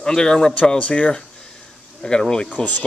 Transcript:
Underground Reptiles here. I got a really cool